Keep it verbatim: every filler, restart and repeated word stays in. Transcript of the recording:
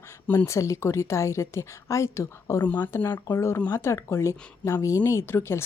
ಮನಸ್ಸಲ್ಲಿ ಕೊರಿತಾ ಇರುತ್ತೆ. ಆಯಿತು, ಅವರು ಮಾತನಾಡ್ಕೊಳ್ಳೋರು ಮಾತಾಡ್ಕೊಳ್ಳಿ, ನಾವೇನೇ ಇದ್ದರೂ ಕೆಲಸ.